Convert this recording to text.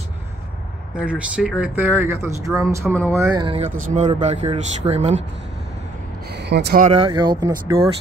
There's your seat right there. You got those drums humming away, and then you got this motor back here just screaming. When it's hot out, you open this door so